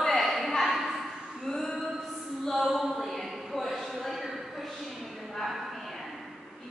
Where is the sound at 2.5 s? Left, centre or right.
Centre.